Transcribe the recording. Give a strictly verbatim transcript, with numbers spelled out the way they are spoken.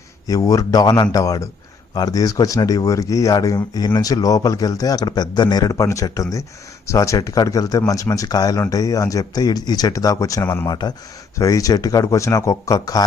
ఈ ఊరు డాన్ అంట వాడు. వాడు తీసుకొచ్చినాడు ఈ ఊరికి. ఆడి ఈ నుంచి లోపలికి వెళ్తే అక్కడ పెద్ద నేరేడు పండు చెట్టు ఉంది. సో ఆ చెట్టు కాడికి వెళ్తే మంచి మంచి కాయలు ఉంటాయి అని చెప్తే ఈ- ఈ చెట్టు దాకా వచ్చినాం అనమాట. సో ఈ చెట్టు కాడికి వచ్చిన ఒక్కొక్క కాయ.